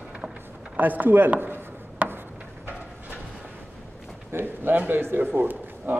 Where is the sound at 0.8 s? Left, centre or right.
Right.